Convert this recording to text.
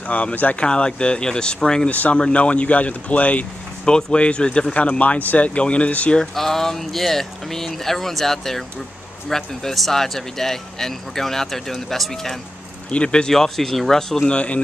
Is that kind of like the spring and the summer, knowing you guys have to play both ways with a different kind of mindset going into this year? Yeah, I mean, everyone's out there. We're repping both sides every day, and we're going out there doing the best we can. You had a busy offseason. You wrestled in